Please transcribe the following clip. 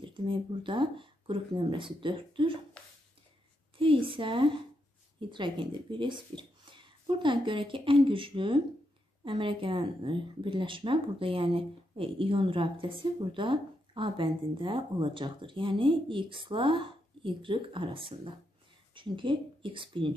Demək, burada qrup nömrəsi 4-dür. T isə hidrogendir, 1s1. Buradan görə ki, ən güclü əmələ gələn birləşmə burada, yəni ion rabitəsi burada A bəndində olacaqdır. Yəni X ilə Y arasında. Çünki X birinci.